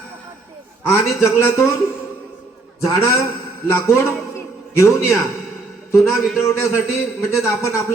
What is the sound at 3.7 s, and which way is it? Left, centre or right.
A man's voice, left.